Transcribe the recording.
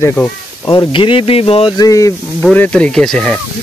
देखो, और गिरी भी बहुत ही बुरे तरीके से है।